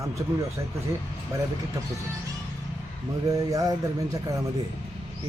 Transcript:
आमचे पण व्यवसाय तसे बऱ्यापैकी ठप्पच होते. मग या दरम्यानच्या काळामध्ये.